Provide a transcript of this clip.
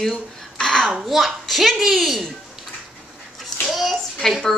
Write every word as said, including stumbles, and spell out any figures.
I want candy. Paper.